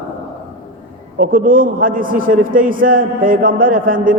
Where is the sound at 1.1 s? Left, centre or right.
Right.